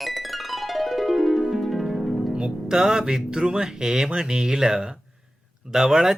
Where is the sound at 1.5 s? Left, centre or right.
Centre.